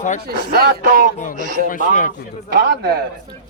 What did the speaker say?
Za to, że ma baner.